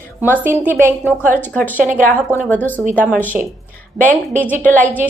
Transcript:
મશીનથી બેંકનો ખર્ચ ઘટશે અને ગ્રાહકોને વધુ સુવિધા મળશે. Bank digitalisation.